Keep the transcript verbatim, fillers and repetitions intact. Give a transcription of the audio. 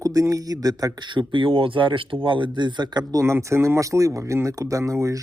Нікуди не їде, так щоб його заарештували десь за кордоном, це неможливо, він нікуди не уїжджає.